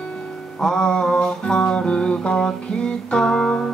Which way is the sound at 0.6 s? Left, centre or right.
Centre.